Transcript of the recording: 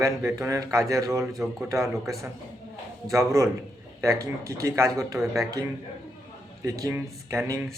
বেতনের কাজের রোল, যোগ্যতা, location, job role, packing, কী কী কাজ করতে হবে? Packing, picking, scanning.